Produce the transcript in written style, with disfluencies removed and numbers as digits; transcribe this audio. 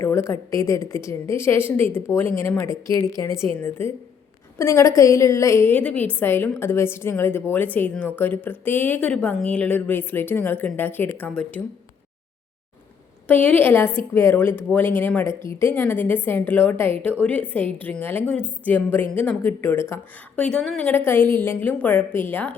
Role cut ചെയ്തെടുത്തിട്ടുണ്ട്. ശേഷം ഇതുപോലെ ഇങ്ങനെ മടക്കി അടിക്കുകയാണ് ചെയ്യുന്നത്. അപ്പോൾ നിങ്ങളുടെ കയ്യിലുള്ള ഏത് ബീഡ്സ് ആയാലും അത് വെച്ചിട്ട് നിങ്ങൾ ഇതുപോലെ ചെയ്ത് നോക്കുക. ഒരു പ്രത്യേക ഒരു ഭംഗിയിലുള്ള ഒരു ബ്രേസ്ലെറ്റ് നിങ്ങൾക്ക് ഉണ്ടാക്കിയെടുക്കാൻ പറ്റും. അപ്പോൾ ഈ ഒരു elastic wear role ഇതുപോലെ ഇങ്ങനെ മടക്കിയിട്ട് ഞാൻ അതിന്റെ സെൻറ്ററിലോട്ടായിട്ട് ഒരു സൈഡ് റിങ് അല്ലെങ്കിൽ ഒരു ജമ്പ് റിങ് നമുക്ക് ഇട്ട് കൊടുക്കാം. അപ്പോൾ ഇതൊന്നും നിങ്ങളുടെ കയ്യിലില്ലെങ്കിലും കുഴപ്പമില്ല.